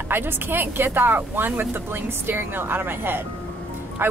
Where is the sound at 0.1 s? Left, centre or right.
Right.